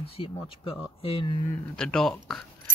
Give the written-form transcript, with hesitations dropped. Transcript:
See it much better in the dark.